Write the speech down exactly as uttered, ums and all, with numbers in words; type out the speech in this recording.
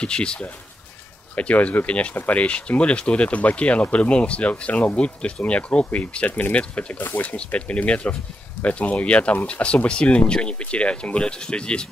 Чисто. Хотелось бы, конечно, порезче. Тем более, что вот это боке, оно по-любому всегда все равно будет, потому что у меня кроп и пятьдесят миллиметров это как восемьдесят пять миллиметров. Поэтому я там особо сильно ничего не потеряю. Тем более, что здесь.